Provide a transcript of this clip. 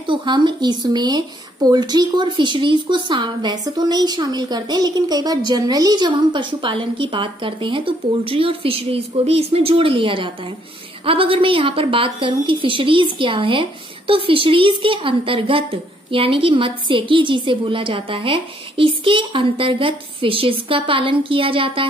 तो हम इसमें पोल्ट्री को और फिशरीज को वैसे तो नहीं शामिल करते हैं, लेकिन कई बार जनरली जब हम पशुपालन की बात करते हैं तो पोल्ट्री और फिशरीज को भी इसमें जोड़ लिया जाता है। अब अगर मैं यहाँ पर बात करूं कि फिशरीज क्या है, तो फिशरीज के अंतर्गत यानी कि मत्स्यकी जिसे बोला जाता है, इसके अंतर्गत फिशेस का पालन किया जाता।